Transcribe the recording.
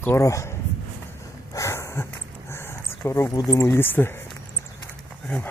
Скоро будемо їсти. Прям.